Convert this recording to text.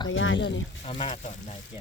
ก็ยายเด้อนี่ เอามาตอนใดแจ่